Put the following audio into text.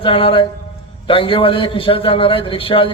जाणार आहेत, टांगेवाले खिशात जाणार आहेत, रिक्षा.